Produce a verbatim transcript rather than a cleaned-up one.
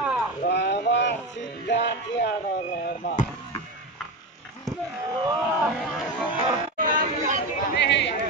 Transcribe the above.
ରହେବା ସିଧା ଠିଆ ରହେବା।